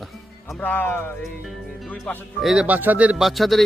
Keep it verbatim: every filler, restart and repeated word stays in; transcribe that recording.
আমরা এই দুই পাশে এই যে বাচ্চাদের বাচ্চাদের।